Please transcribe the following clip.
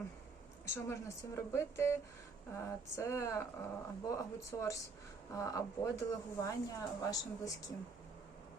Що можна з цим робити? Це або аутсорс, або делегування вашим близьким.